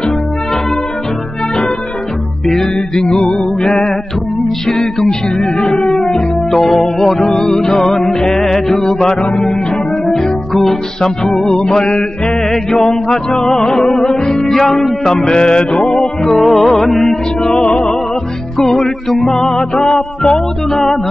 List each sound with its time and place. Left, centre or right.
2.4 s music: centre
4.6 s music: centre
17.4 s music: centre